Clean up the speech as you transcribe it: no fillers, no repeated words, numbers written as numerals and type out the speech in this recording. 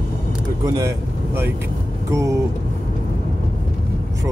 They're going to like go from